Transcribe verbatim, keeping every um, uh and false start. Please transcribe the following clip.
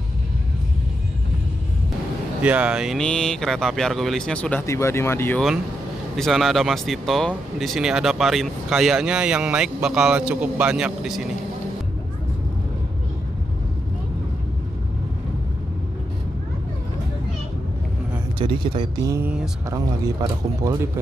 Ya, ini kereta api Argo Wilisnya sudah tiba di Madiun. Di sana ada Mas Tito, di sini ada Parin. Kayaknya yang naik bakal cukup banyak di sini. Nah, jadi kita ini sekarang lagi pada kumpul di